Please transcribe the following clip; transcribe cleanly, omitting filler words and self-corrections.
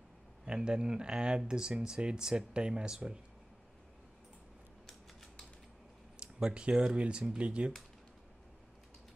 And then add this inside set time as well. But here we'll simply give.